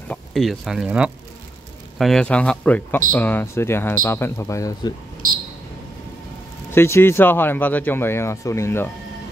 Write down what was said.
113年了。3月3号，瑞芳，10点28分，头白的是 C714号花莲发车9美元啊，树林的。